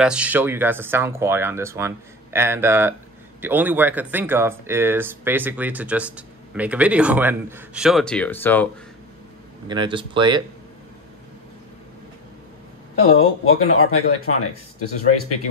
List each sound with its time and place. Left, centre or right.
0.0 s speech: centre
9.7 s speech: centre
13.0 s speech: left